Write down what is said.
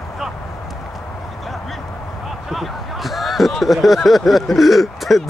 Tête.